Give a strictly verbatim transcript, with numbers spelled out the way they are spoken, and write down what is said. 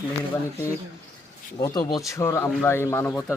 মেহেরবানিতে গত বছর আমরা এই মানবতার।